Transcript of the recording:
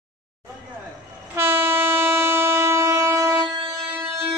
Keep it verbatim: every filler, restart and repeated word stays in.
(no speech)